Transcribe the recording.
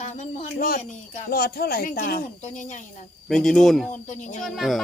มันมอนมีอันนี้กับ หลอดเท่าไหร่ แมง ตา จีนูนตัวใหญ่ๆน่ะ แมงจีนูน ตัวใหญ่ๆ เออ